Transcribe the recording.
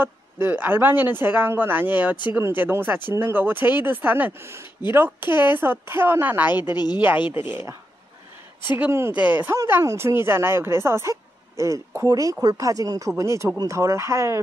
알바니는 제가 한 건 아니에요. 지금 이제 농사 짓는 거고, 제이드스타는 이렇게 해서 태어난 아이들이 이 아이들이에요. 지금 이제 성장 중이잖아요. 그래서 골이 골파진 부분이 조금 덜 할.